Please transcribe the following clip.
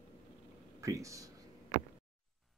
Peace.